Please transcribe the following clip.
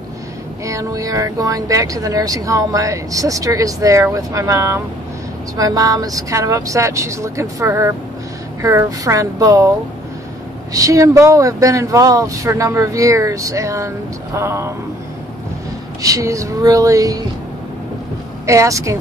And we are going back to the nursing home. My sister is there with my mom. So my mom is kind of upset. She's looking for her friend Bo. She and Bo have been involved for a number of years, and she's really asking.